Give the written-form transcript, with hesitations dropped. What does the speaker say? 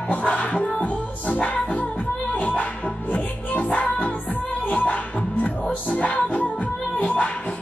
ना होश ना खबर है, ये कैसा असर है, होश ना खबर है।